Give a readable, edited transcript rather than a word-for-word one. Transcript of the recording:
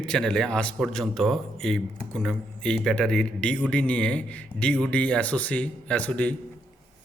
চ্যানেলে আজ পর্যন্ত এই ব্যাটারির ডিওডি নিয়ে, ডিওডি, এসওসি, এসওডি।